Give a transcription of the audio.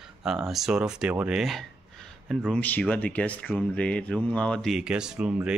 སོར་ཨོཕ་བསྡད་ཡོད་རེད། ཨ་ནི་རུམ་བཞི་པ་འདི་གེ་སི་ཊི་རུམ་རེད། རུམ་ལྔ་པ་འདི་གེ་སི་ཊི་རུམ་རེད།